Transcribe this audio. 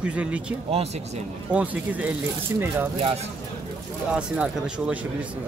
252 1850. 1850. İsim neydi abi? Yasin. Yasin arkadaşa ulaşabilirsiniz.